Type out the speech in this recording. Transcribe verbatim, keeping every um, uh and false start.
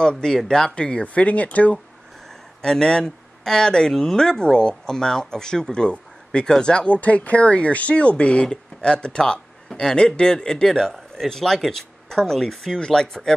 Of the adapter you're fitting it to, and then add a liberal amount of super glue, because that will take care of your seal bead at the top. And it did, it did a, it's like it's permanently fused like forever.